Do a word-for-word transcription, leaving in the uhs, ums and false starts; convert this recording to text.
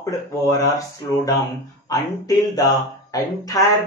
Over or slow down until the entire.